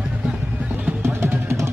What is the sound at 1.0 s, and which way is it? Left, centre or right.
Music, right.